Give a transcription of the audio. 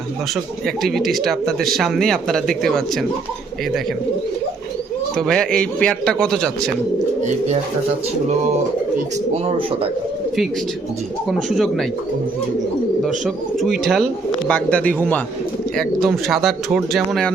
দর্শক, অ্যাক্টিভিটিসটা আপনাদের সামনে আপনারা দেখতে পাচ্ছেন, এই দেখেন। তো ভাইয়া, এই পেয়ারটা কত চাচ্ছেন? এই পেয়ারটা চাচ্ছি হলো ফিক্সড 1500 টাকা। ফিক্সড? জি। কোনো সুযোগ নাই? কোনো সুযোগ নেই। দর্শক, চুইঠাল বাগদাদি হুমা, একদম সাদা ঠোঁট যেমন।